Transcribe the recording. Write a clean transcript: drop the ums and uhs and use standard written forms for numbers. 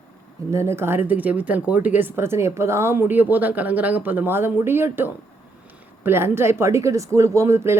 என்னென்ன காரியத்துக்கு ஜெபித்தால் court case பிரச்சனை எப்போ தான் முடிய போதான் கலங்குறாங்க. இப்போ அந்த மாதம் முடியட்டும். பிள்ளை அன்றாய் படிக்கட்டு ஸ்கூலுக்கு போகும்போது பிள்ளைகளை.